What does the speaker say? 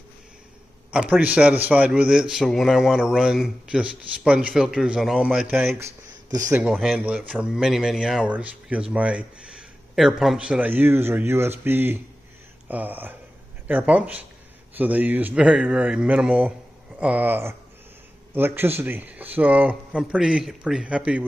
I'm pretty satisfied with it, so when I want to run just sponge filters on all my tanks, this thing will handle it for many, many hours because my air pumps that I use are USB air pumps, so they use very, very minimal electricity. So I'm pretty happy.